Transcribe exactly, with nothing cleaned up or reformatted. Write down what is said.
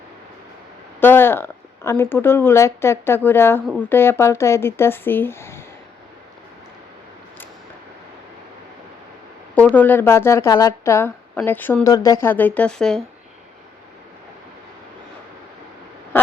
তো আমি পটলগুলো একটা একটা করে উল্টাইয়া পাল্টাইয়া দিতেছি। পটলের বাজার কালারটা অনেক সুন্দর দেখা যাইতাছে।